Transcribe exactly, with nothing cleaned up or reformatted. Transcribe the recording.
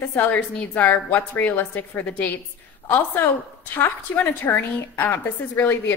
The seller's needs are, what's realistic for the dates. Also, talk to an attorney. Uh, this is really the